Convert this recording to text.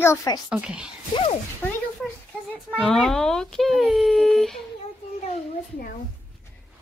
Go first. Okay. No, let me go first because it's my room. Okay. Now.